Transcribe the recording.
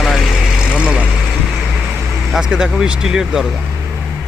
জানাই ধন্যবাদ। আজকে দেখাবো স্টিলের দরজা।